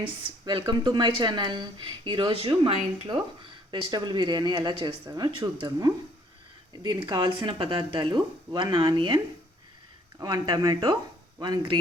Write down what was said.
Welcome to my channel. ఈరోజు మా ఇంట్లో వెజిటబుల్ బిర్యానీ ఎలా చేస్తానో చూద్దాము. దీనికి కావాల్సిన పదార్థాలు 1 onion, 1 tomato, 1 green.